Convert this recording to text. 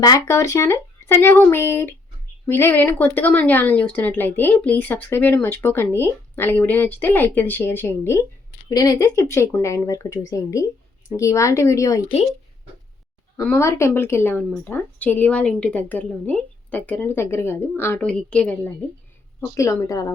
Back our channel Sandhya home made. మీలో ఎవరైనా కొత్తగా మన ఛానల్ చూస్తున్నట్లయితే ప్లీజ్ సబ్స్క్రైబ్ చేయడం మర్చిపోకండి. అలాగే వీడియో నచ్చితే లైక్ చేసి షేర్ చేయండి. వీడియోని అయితే స్కిప్ చేయకుండా ఎండ్ వరకు చూసేయండి. ఇంక ఇవాళ వీడియో అయితే అమ్మవారి టెంపుల్కి వెళ్ళామన్నమాట. చెల్లి వాళ్ళ ఇంటి దగ్గరలోనే, దగ్గర అంటే దగ్గర కాదు, ఆటో ఎక్కే వెళ్ళాలి, 1 కిలోమీటర్ అలా.